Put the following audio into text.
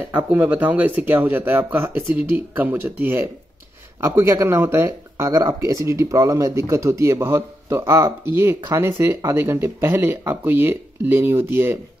आपको मैं बताऊंगा इससे क्या हो जाता है, आपका एसिडिटी कम हो जाती है। आपको क्या करना होता है, अगर आपकी एसिडिटी प्रॉब्लम है, दिक्कत होती है बहुत, तो आप ये खाने से आधे घंटे पहले आपको ये लेनी होती है।